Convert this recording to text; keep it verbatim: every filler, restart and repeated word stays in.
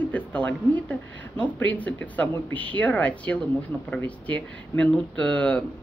Сталагмиты, но, в принципе, в самой пещере от силы можно провести минут.